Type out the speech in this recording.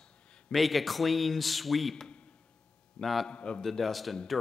Make a clean sweep, not of the dust and dirt.